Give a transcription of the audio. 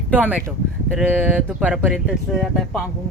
Tomato. तर दुपारपर्यंतच आता पांगून.